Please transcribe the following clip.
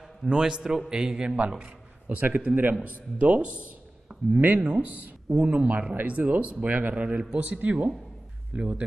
nuestro eigenvalor. O sea que tendríamos 2 menos 1 más raíz de 2. Voy a agarrar el positivo. Luego tengo